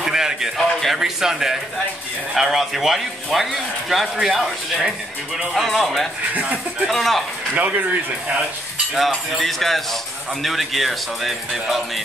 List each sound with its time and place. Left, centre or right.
0.0 s a sound: centre
0.9 s a man's voice: centre
7.5 s speech: right
8.9 s a man's voice: centre